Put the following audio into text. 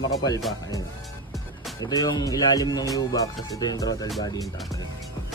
Makapal pa. Ayun. Ito yung ilalim ng U-box, tapos ito yung throttle body yung taas. Ayun.